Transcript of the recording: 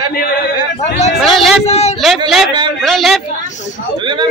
Madam left left left madam left.